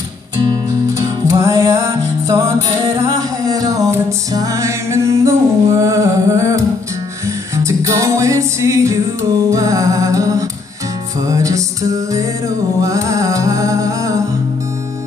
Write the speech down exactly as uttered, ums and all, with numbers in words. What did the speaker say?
Why I thought that I had all the time in the world to go and see you a while, for just a little while.